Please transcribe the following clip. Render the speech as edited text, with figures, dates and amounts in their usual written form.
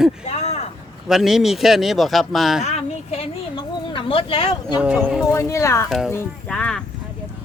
จ้า วันนี้มีแค่นี้บอกครับมา จ้ามีแค่นี้มาหุ้งน่ะหมดแล้วยังสองหน่วยนี่ล่ะ ครับ นี่จ้า